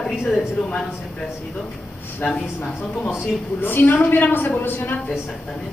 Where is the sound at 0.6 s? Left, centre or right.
Left.